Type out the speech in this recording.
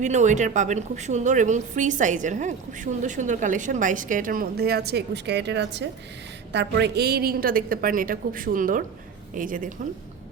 বিভিন্ন ওয়েটের পাবেন, খুব সুন্দর এবং ফ্রি সাইজের। হ্যাঁ, খুব সুন্দর সুন্দর কালেকশন 22 ক্যারেটের মধ্যে আছে, 21 ক্যারেটের আছে। তারপরে এই রিংটা দেখতে পারেন, এটা খুব সুন্দর। এই যে দেখুন।